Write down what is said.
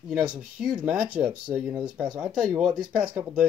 Some huge matchups, this past. I tell you what, these past couple days